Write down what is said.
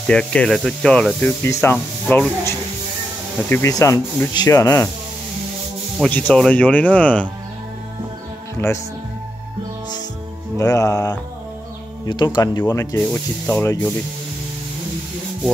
Tias ke lawv tuaj coj lawv twb pib xaj plaub lub, lawv twb pib xaj lub tshiab na. Ua tsis txaus lawv yuav li na. Lawv yuav toob kas yuav no ces ua tsis txaus lawv yuav li. Ua.